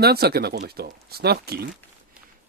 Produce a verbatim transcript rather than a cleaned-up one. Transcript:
なんつったっけな、この人。スナフキン。